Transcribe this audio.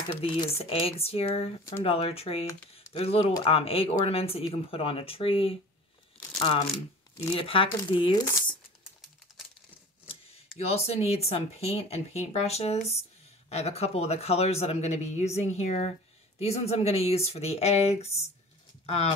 Of these eggs here from Dollar Tree. They're little egg ornaments that you can put on a tree. You need a pack of these. You also need some paint and paintbrushes. I have a couple of the colors that I'm going to be using here. These ones I'm going to use for the eggs.